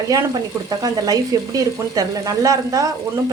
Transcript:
கல்யாணம் பண்ணி கொடுத்தாக்கா அந்த லைஃப் எப்படி இருக்கும்னு தெரில. நல்லா இருந்தால் ஒன்றும்.